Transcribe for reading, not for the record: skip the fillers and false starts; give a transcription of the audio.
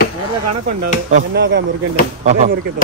കണക്കുണ്ട്, അത് എന്നൊക്കെ മുറിക്കേണ്ടത്.